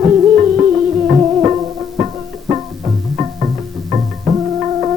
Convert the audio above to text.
রে।